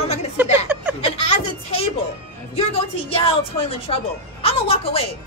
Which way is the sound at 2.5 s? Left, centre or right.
Centre.